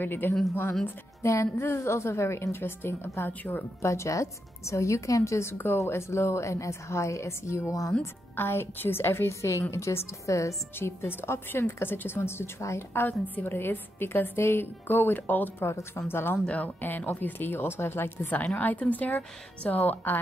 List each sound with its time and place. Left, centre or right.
0.0 s a woman's voice: left
1.2 s a woman's voice: left
3.8 s a woman's voice: left
8.4 s a woman's voice: left
10.8 s a woman's voice: left
13.0 s a woman's voice: left
15.6 s a woman's voice: left
16.4 s a woman's voice: left